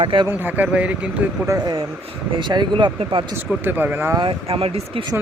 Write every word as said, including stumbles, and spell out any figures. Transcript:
ঢাকা এবং ঢাকার বাইরে কিন্তু এই প্রোডাক্ট, এই শাড়িগুলো আপনি পারচেস করতে পারবেন। আর আমার ডিসক্রিপশন।